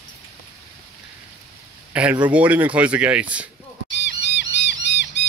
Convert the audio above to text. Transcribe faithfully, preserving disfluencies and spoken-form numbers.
And reward him and close the gate.